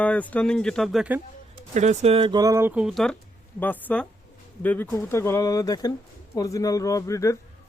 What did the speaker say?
Standing get up দেখেন, এটা হচ্ছে গলালাল কবুতর বাচ্চা, বেবি কবুতর গলা লালে দেখেন, অরিজিনাল র ব্রিডের।